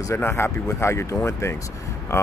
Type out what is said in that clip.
They're not happy with how you're doing things.